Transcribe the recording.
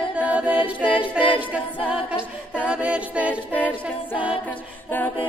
Ta bereš, bereš, bereš, kasakas, ta bereš, bereš, bereš, kasakas, ta.